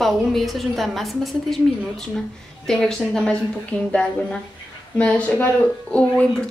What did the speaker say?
Para uma e é só juntar massa, massa 10 minutos, não é? Tenho que acrescentar mais um pouquinho de água, não é? Mas agora o importante.